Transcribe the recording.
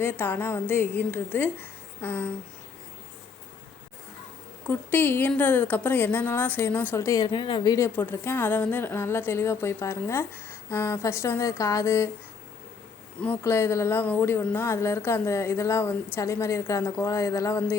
தானாக வந்து ஈன்றுது. குட்டி ஈன்றதுக்கப்புறம் என்னென்னலாம் செய்யணும்னு சொல்லிட்டு ஏற்கனவே நான் வீடியோ போட்டிருக்கேன். அதை வந்து நல்லா தெளிவாக போய் பாருங்கள். ஃபஸ்ட்டு வந்து காது, மூக்கில் இதிலெல்லாம் ஊடி விடணும். அதில் இருக்க அந்த இதெல்லாம் வந்து சளி மாதிரி இருக்கிற அந்த கோலா இதெல்லாம் வந்து.